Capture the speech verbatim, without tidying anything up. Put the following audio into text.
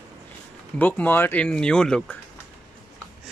Book Mart in new look.